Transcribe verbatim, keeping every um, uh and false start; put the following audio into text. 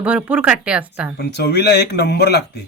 भरपूर काटे असतात. पण चवीला एक नंबर लागते.